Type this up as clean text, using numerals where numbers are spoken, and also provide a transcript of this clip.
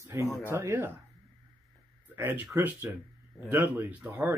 Yeah. Edge Christian, Dudley's, the Hardys.